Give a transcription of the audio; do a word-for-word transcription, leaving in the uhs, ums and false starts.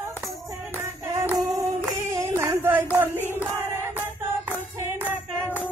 कुछ न कहूंगी। नंदोई बोली मारे मैं तो कुछ न कहूंगी।